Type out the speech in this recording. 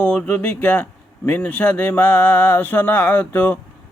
বিকা মিন শাররি মা সানা'তু।